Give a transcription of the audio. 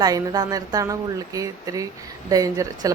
ലൈനിടാൻ നേരത്താണ് പുള്ളിക്ക് ഇത്തിരി ഡേഞ്ചർ. ചില.